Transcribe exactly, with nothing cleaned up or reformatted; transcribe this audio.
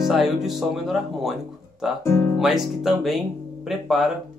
Saiu de sol menor harmônico, tá? Mas que também prepara.